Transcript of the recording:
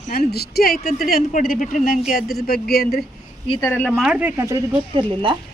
ನಾನು ದೃಷ್ಟಿ ಆಯ್ತು ಅಂತೇಳಿ ಅಂದ್ಕೊಂಡಿದ್ದೆ, ಬಿಟ್ಟರೆ ನನಗೆ ಅದ್ರ ಬಗ್ಗೆ ಅಂದರೆ ಈ ಥರ ಎಲ್ಲ ಮಾಡಬೇಕಂತ ಇದು ಗೊತ್ತಿರಲಿಲ್ಲ.